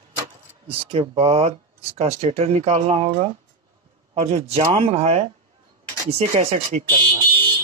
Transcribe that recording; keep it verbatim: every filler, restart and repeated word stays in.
इसके बाद इसका स्टेटर निकालना होगा और जो जाम है इसे कैसे ठीक करना है।